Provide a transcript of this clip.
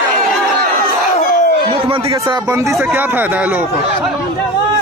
मुख्यमंत्री के शराबबंदी से क्या फायदा है लोगों को?